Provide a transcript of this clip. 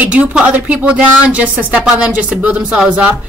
They do put other people down just to step on them, just to build themselves up.